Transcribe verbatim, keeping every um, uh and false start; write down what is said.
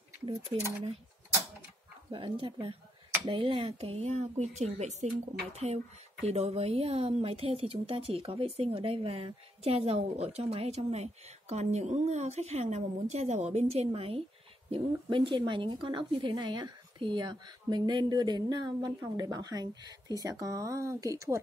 Đưa thuyền vào đây và ấn chặt vào. Đấy là cái quy trình vệ sinh của máy thêu. Thì đối với máy thêu thì chúng ta chỉ có vệ sinh ở đây và tra dầu ở cho máy ở trong này. Còn những khách hàng nào mà muốn tra dầu ở bên trên máy, những bên trên máy những cái con ốc như thế này á, thì mình nên đưa đến văn phòng để bảo hành, thì sẽ có kỹ thuật.